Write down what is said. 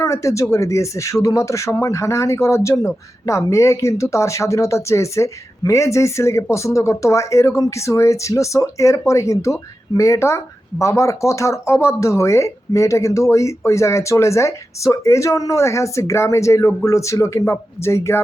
ত্যায্য করে দিয়েছে? শুধুমাত্র সম্মান হানাহানি করার জন্য না, মেয়ে কিন্তু তার স্বাধীনতা চেয়েছে। মেয়ে যেই ছেলেকে পছন্দ করতো বা এরকম কিছু হয়েছিল। সো এরপরে কিন্তু মেয়েটা বাবার কথার অবাধ্য হয়ে মেয়েটা কিন্তু ওই ওই জায়গায় চলে যায়। সো এই জন্য দেখা যাচ্ছে গ্রামে যেই লোকগুলো ছিল কিংবা যেই গ্রাম।